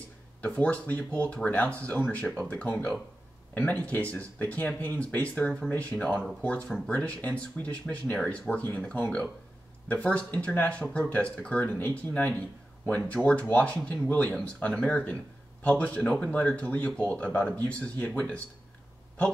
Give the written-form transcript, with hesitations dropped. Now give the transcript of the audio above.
To force Leopold to renounce his ownership of the Congo. In many cases, the campaigns based their information on reports from British and Swedish missionaries working in the Congo. The first international protest occurred in 1890 when George Washington Williams, an American, published an open letter to Leopold about abuses he had witnessed.